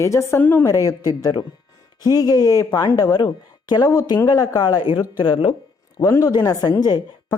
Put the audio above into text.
ತೇಜಸ್ಸನ್ನು ಮೆರೆಯುತ್ತಿದ್ದರು. ಹೀಗೆಯೇ ಪಾಂಡವರು ಕೆಲವು ತಿಂಗಳ ಕಾಲ ಇರುತ್ತಿರಲು ಒಂದು ದಿನ ಸಂಜೆ.